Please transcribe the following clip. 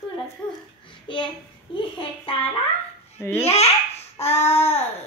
रखो। ये है तारा, ये।